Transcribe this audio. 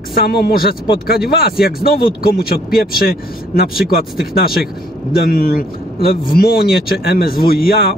Samo może spotkać was, jak znowu komuś odpieprzy, na przykład z tych naszych w MONie czy MSWiA.